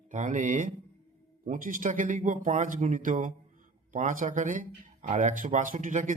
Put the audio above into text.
তাহলে 25টাকে লিখব 5 গুণিত 5 আকারে, আর 162টাকে।